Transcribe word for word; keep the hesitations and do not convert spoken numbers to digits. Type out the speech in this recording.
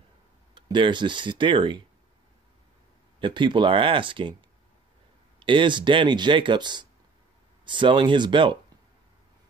There's this theory that people are asking, is Danny Jacobs selling his belt?